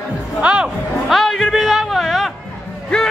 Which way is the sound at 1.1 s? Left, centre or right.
Centre.